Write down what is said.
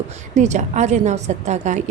ನಿಜ, ಆದರೆ ನಾವು ಸತ್ತಾಗ.